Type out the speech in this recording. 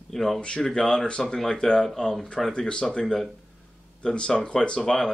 You know, shoot a gun or something like that. I'm trying to think of something that doesn't sound quite so violent.